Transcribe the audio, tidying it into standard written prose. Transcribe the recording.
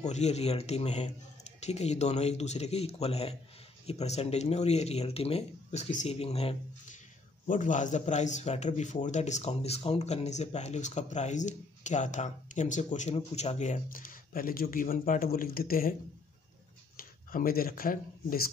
और ये रियलिटी में है। ठीक है, ये दोनों एक दूसरे के इक्वल है, ये परसेंटेज में और ये रियलिटी में उसकी सेविंग है। What was the price sweater before the discount? Discount करने से पहले उसका प्राइस क्या था, ये हमसे क्वेश्चन में पूछा गया है। पहले जो गिवन पार्ट है वो लिख देते हैं। हमें दे रखा है।